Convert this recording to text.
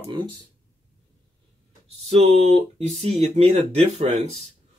So you see, it made a difference.